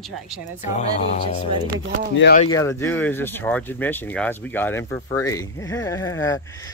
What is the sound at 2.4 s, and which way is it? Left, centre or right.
Speech, centre.